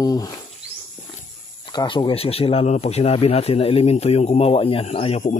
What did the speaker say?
Kaso guys, kasi lalo na pag sinabi natin na elemento yung gumawa niyan, ayaw po.